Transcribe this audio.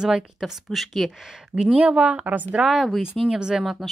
Вызывать какие-то вспышки гнева, раздрая, выяснения взаимоотношений.